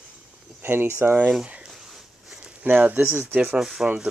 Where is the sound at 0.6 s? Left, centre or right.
Right.